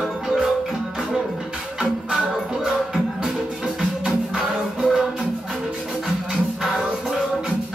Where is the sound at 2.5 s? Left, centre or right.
Centre.